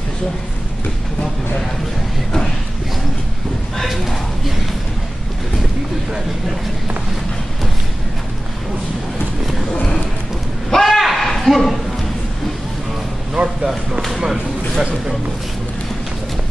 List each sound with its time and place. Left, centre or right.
3.7 s speech: centre
10.7 s a sound: centre
13.3 s speech: right
14.0 s speech: centre